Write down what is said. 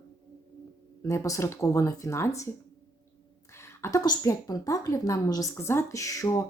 Непосередковано фінансів. А також 5 пентаклів нам може сказати, що